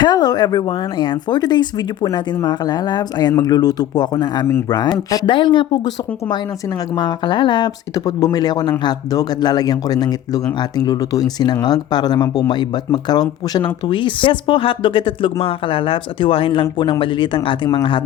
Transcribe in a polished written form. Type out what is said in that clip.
Hello everyone! Ayan, for today's video po natin mga kalalabs, ayan, magluluto po ako ng aming brunch. At dahil nga po gusto kong kumain ng sinangag mga kalalabs, ito po bumili ako ng hotdog at lalagyan ko rin ng itlog ang ating lulutuing sinangag para naman po maiba at magkaroon po siya ng twist. Yes po, hotdog at itlog mga kalalabs, at hiwahin lang po ng maliliit ang ating mga hotdog.